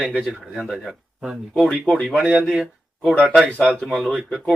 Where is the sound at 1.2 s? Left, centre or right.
Centre.